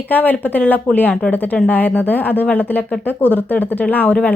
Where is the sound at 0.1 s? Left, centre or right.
Left.